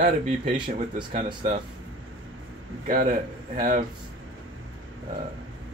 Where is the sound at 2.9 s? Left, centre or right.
Right.